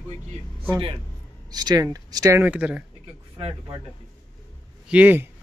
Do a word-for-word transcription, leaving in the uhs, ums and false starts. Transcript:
कौन? Stand stand में किधर है? एक फ्रंट। ये।